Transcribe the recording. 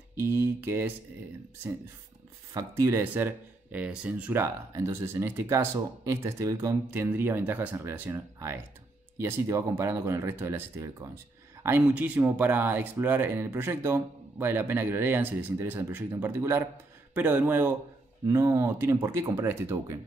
y que es factible de ser censurada. Entonces, en este caso, esta stablecoin tendría ventajas en relación a esto. Y así te va comparando con el resto de las stablecoins. Hay muchísimo para explorar en el proyecto. Vale la pena que lo lean si les interesa el proyecto en particular. Pero de nuevo, no tienen por qué comprar este token.